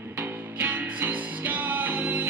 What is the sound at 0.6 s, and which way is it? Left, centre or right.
Music, right.